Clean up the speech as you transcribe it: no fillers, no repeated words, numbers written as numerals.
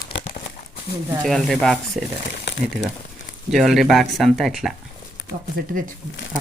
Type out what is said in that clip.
Jewellery box ఇది. ఇదిగో jewellery box అంతా ఇట్లా. ఒక సెట్ తెచ్చుకుంటా.